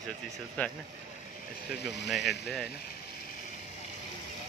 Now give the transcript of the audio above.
चिसो चिसो छ हैन, यसो घुम्न हिँड्दै हैन।